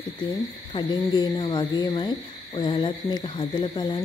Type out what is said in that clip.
ඉතින් කඩෙන් ගේනවා වගේමයි ඔයාලත් මේක හදලා බලන්න.